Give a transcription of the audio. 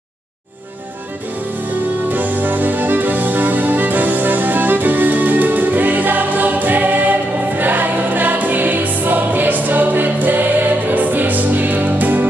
Gdy dawno temu w kraju nad Wisłą, mieście Betlejem rozwieśli.